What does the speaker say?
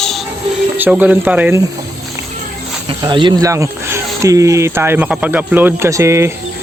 So ganun pa rin. Yun lang, di tayo makapag-upload kasi.